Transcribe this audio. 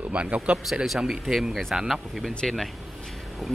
Bản cao cấp sẽ được trang bị thêm cái dán nóc ở phía bên trên này, cũng.